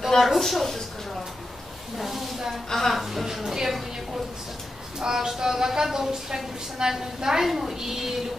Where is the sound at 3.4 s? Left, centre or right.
Centre.